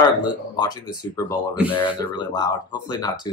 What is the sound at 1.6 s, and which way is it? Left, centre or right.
Speech, centre.